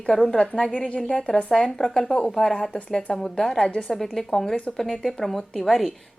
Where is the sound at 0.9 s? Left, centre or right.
Left.